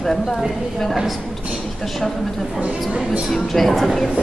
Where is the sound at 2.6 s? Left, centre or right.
Right.